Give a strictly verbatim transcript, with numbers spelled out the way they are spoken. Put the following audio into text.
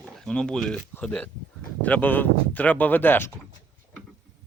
Воно буде ходити. Треба, треба ведешку.